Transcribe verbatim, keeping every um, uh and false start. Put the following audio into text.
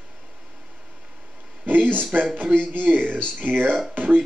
He spent three years here preaching.